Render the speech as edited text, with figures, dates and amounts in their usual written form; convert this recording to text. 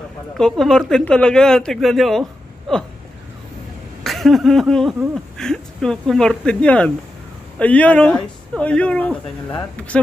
Coco Martin talaga yan. Tignan niyo, oh. Oh. Coco Martin yan. Ayan, oh. Guys, Ayun, oh. Sa inyong lahat. Buksan.